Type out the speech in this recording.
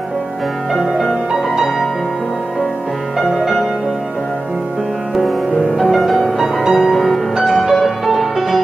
(no speech)